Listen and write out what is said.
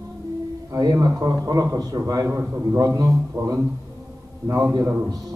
I am a Holocaust survivor from Grodno, Poland, now Belarus.